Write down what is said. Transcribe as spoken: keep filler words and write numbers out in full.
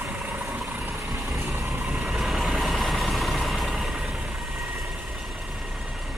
(no speech)